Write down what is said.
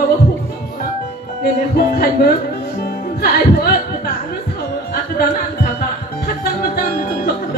Huk tongo nene huk khaimo khai bo kwtano sao kwtano ang saka khakchangma chang muchung.